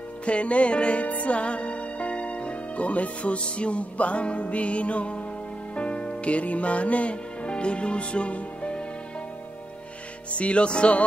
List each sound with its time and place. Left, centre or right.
0.2 s music: left
10.3 s music: left